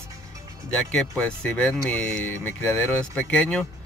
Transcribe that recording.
ya que pues si ven mi criadero es pequeño.